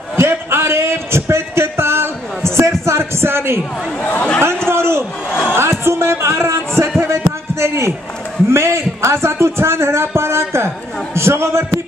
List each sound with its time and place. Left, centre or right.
0.1 s a sound: right
4.0 s speech: left
4.6 s a sound: right
5.5 s music: right
7.0 s heart sounds: right
8.5 s a man's voice: right